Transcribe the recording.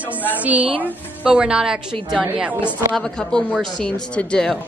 Scene, but we're not actually done yet. We still have a couple more scenes to do.